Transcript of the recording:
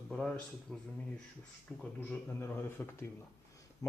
Розбираєшся, то розумієш, що штука дуже енергоефективна.